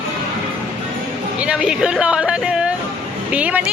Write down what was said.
อีนาวีขึ้นรอแล้วหนึ่งบีมานี่